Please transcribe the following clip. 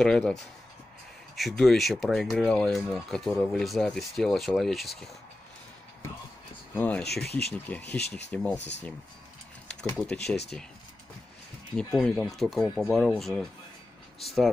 Этот чудовище проиграло ему, которое вылезает из тела человеческих. А, еще в «Хищнике». Хищник снимался с ним в какой-то части. Не помню там, кто кого поборол уже. Старый.